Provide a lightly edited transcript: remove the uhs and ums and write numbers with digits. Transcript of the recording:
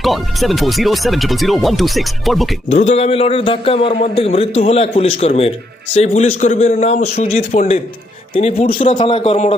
Call 740-700-0126 for booking. দ্রুতগামী লরির ধাক্কায় মর্মান্তিক মৃত্যু হল এক পুলিশকর্মীর। সেই পুলিশকর্মীর নাম সুজিত পণ্ডিত। তিনি পুরশুড়া থানায় কর্মরত।